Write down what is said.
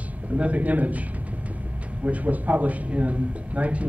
The Mythic Image, which was published in